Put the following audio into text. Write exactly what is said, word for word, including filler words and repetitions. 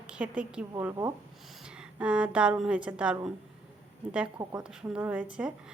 খেতে কি বলবো, দারুণ হয়েছে, দারুণ। দেখো কত সুন্দর হয়েছে।